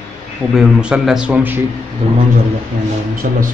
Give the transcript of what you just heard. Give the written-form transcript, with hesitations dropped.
وبالمثلث وامشي بالمنظر ده. يعني لو المثلث.